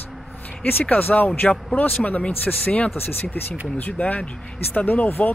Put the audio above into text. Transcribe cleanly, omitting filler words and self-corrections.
Esse casal de aproximadamente 60, 65 anos de idade está dando a volta.